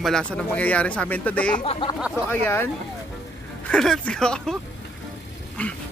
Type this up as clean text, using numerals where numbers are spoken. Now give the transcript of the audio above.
Malasa ng mangyayari sa amin today. So ayan. Let's go!